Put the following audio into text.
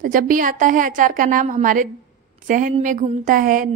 तो जब भी आता है अचार का नाम हमारे जहन में घूमता है।